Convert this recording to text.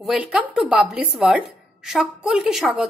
Welcome to Babli's world. সকলকে স্বাগত।